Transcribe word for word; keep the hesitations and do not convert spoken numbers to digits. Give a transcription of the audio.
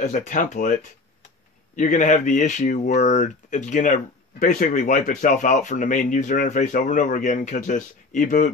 As a template, you're gonna have the issue where it's gonna basically wipe itself out from the main user interface over and over again because it's eBoot,